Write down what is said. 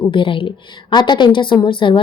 उभे राहिले. आता त्यांच्यासमोर सर्वात.